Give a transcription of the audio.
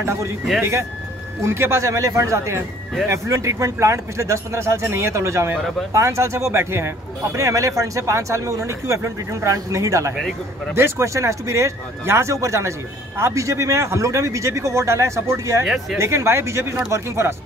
ठाकुर जी, ठीक है, उनके पास एमएलए फंड्स आते हैं। Effluent treatment plant पिछले 10-15 साल से नहीं है तलोजा में, 5 साल से वो बैठे हैं। अपने एमएलए फंड से 5 साल में उन्होंने क्यों effluent treatment plant नहीं डाला है? This question has to be raised. यहाँ से ऊपर जाना चाहिए। आप बीजेपी में हैं, हम लोग ने भी बीजेपी को वोट डाला है, सपोर्ट किया है, लेकिन why BJP is not working for us?